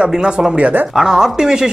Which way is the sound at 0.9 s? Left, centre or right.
Centre.